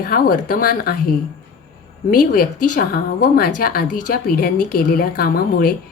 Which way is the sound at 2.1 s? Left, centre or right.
Left.